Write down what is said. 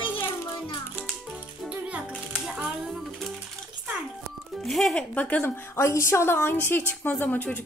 Bunu. Dur bir dakika. Bir ağırlığına bakayım. İki tane. Bakalım. Ay inşallah aynı şey çıkmaz ama çocuk.